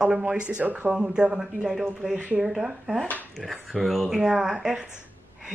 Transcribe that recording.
Allermooiste is ook gewoon hoe Darren en Eli erop reageerden. Hè? Echt geweldig. Ja, echt.